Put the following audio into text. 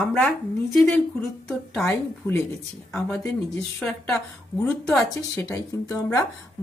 আমরা নিজেদের গুরুত্বটাই ভুলে গেছি। আমাদের নিজস্ব একটা গুরুত্ব আছে, সেটাই কিন্তু আমরা।